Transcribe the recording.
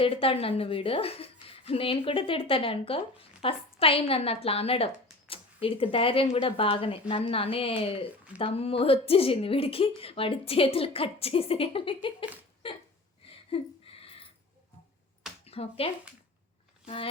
తిడతాడు నన్ను వీడు, నేను కూడా తిడతాను అనుకో. ఫస్ట్ టైం నన్ను అట్లా అనడం, వీడికి ధైర్యం కూడా బాగానే, నన్ను అనే దమ్ము వచ్చేసింది వీడికి. వాడి చేతులు కట్ చేసేయాలి. ఓకే.